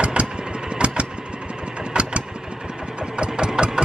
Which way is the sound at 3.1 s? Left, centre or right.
Right.